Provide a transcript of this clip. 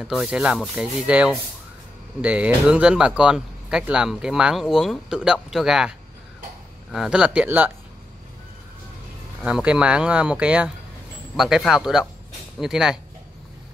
Tôi sẽ làm một cái video để hướng dẫn bà con cách làm cái máng uống tự động cho gà, rất là tiện lợi. Một cái máng, một cái bằng cái phao tự động như thế này.